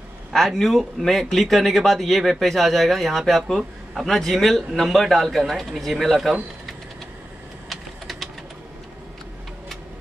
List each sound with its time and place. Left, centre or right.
0.3 s speech: centre
7.7 s typing: centre